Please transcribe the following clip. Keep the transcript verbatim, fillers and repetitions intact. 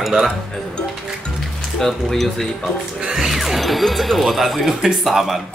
的啦，还有什么？这个不会又是一包水？可是这个我担心会洒满。